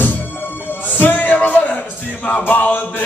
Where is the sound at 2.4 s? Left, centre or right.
Left.